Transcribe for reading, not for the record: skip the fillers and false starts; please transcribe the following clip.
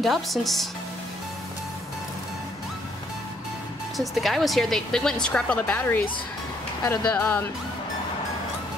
Up since the guy was here. They went and scrapped all the batteries out of the